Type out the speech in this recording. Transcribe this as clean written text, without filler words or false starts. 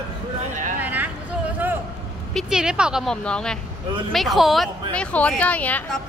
อะไรนะสู้สู้ พี่จีนไม่เป่ากับหม่อมน้องไง ไม่โค้ดไม่โค้ดก็อย่างเงี้ย ต่อ